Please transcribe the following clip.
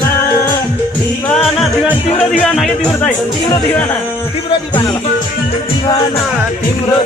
दिवाना दिवाना तिम्रो दिवाना के तिम्रो दाइ तिम्रो दिवाना तिम्रो दिवाना। दिवाना तिम्रो।